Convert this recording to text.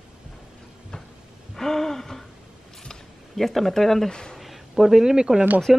Ya hasta me estoy dando por venirme con la emoción.